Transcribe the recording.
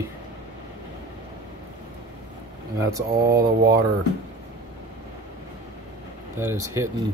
And that's all the water that is hitting